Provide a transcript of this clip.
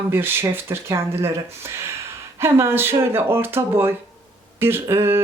Bir şeftir kendileri. Hemen şöyle orta boy bir